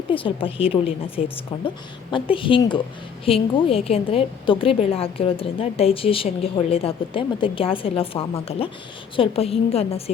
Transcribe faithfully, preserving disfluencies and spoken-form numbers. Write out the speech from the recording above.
ಸ್ವಲ್ಪ ಈರುಳ್ಳಿನ ಸೇರಿಸ್ಕೊಂಡು ಮತ್ತು ಹಿಂಗು ಹಿಂಗು ಏಕೆಂದರೆ ತೊಗರಿಬೇಳೆ ಹಾಕಿರೋದ್ರಿಂದ ಡೈಜೆಷನ್ಗೆ ಒಳ್ಳೆಯದಾಗುತ್ತೆ ಮತ್ತು ಗ್ಯಾಸ್ ಎಲ್ಲ ಫಾರ್ಮ್ ಆಗೋಲ್ಲ. ಸ್ವಲ್ಪ ಹಿಂಗನ್ನು.